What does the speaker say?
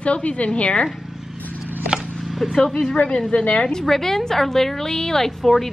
Sophie's in here. Put Sophie's ribbons in there. These ribbons are literally like $40.